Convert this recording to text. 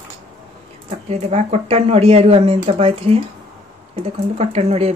ତାପରେ ଦେବା କଟା ନଡ଼ିଆରୁ ଆମେ ଦେବା ଏଥିରେ। ଦେଖନ୍ତୁ, କଟା ନଡ଼ିଆ।